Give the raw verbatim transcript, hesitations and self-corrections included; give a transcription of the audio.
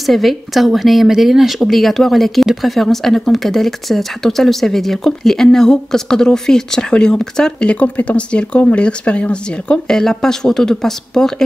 C V حتى هو هنايا ما دايريناش obligatoire، ولكن de préférence انكم كذلك تحطوا حتى le C V ديالكم، لأنه كتقدروا فيه تشرحوا لهم أكثر les compétences ديالكم و les expériences ديالكم. La page photo de passeport.